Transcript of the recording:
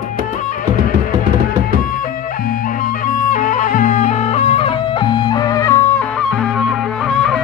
(no speech)